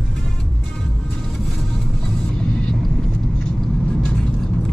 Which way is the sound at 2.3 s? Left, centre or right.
Centre.